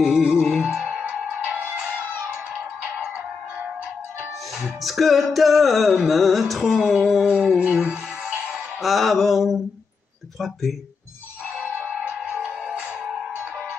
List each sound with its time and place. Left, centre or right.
0.0 s music: centre; by 2.0 s right
4.8 s music: centre
7.2 s music: right
8.8 s music: centre
11.8 s music: right